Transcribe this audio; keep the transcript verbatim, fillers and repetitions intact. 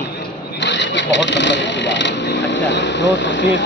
बहुत लंबा इंतजार। अच्छा। दो सौ तीस।